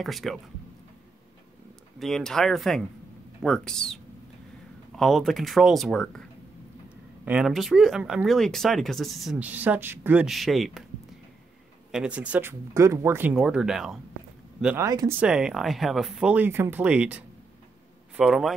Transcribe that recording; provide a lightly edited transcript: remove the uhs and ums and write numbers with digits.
Microscope. The entire thing works. All of the controls work. And I'm just really, I'm really excited because this is in such good shape. And it's in such good working order now that I can say I have a fully complete photomicroscope.